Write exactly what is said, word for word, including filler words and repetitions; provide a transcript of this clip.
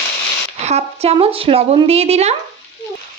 Half চামচ লবণ দিয়ে দিলাম।